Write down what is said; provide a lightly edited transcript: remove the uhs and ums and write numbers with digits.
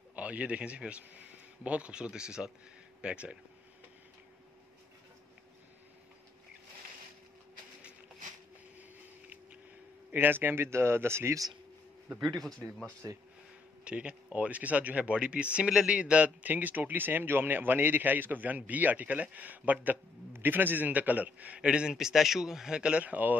और ये देखें जी फिर बहुत खूबसूरत इसके साथ back side. It has came with the sleeves, the beautiful sleeve must say, ठीक है। और इसके साथ जो है body piece, similarly the thing is totally same जो हमने 1A दिखाया, इसका 1B article है, but the difference is in the colour. It is in pistachio colour और।